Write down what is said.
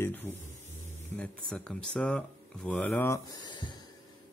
De vous mettre ça comme ça, voilà.